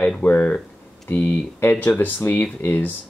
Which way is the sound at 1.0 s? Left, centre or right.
Left.